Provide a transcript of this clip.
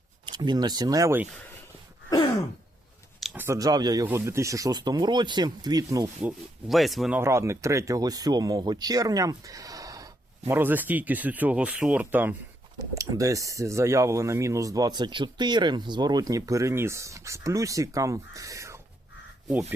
Він насінневий. Саджав я його у 2006 році, квітнув весь виноградник 3-7 червня. Морозостійкість у цього сорта десь заявлена мінус 24, зворотній переніс з плюсиком. Опік.